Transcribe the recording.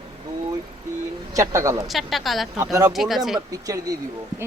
2, 3, 4টা কালার। চারটা কালার। আপনারা বললে আমরা পিকচার দিয়ে দিব।